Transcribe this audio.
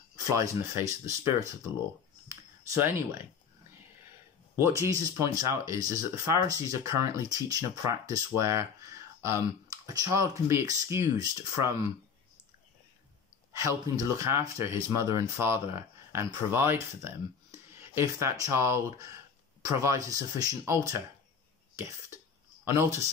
Flies in the face of the spirit of the law. So anyway, what Jesus points out is that the Pharisees are currently teaching a practice where a child can be excused from helping to look after his mother and father and provide for them if that child provides a sufficient altar gift, an altar.